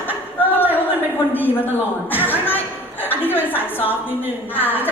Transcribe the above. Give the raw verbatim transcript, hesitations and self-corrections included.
เข้าใจว่ามันเป็นคนดีมาตลอด ไม่ไม่อันนี้จะเป็นสาย soft นิดนึง ค่ะ อันนี้จะ